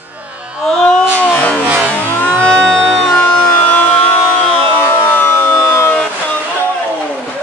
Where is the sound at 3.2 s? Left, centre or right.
Left.